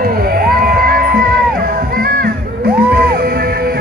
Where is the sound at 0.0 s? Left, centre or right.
Right.